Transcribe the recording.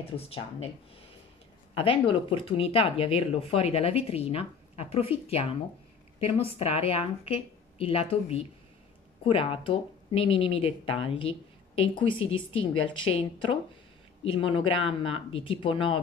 Petrus Channel. Avendo l'opportunità di averlo fuori dalla vetrina, approfittiamo per mostrare anche il lato B curato nei minimi dettagli e in cui si distingue al centro il monogramma di tipo.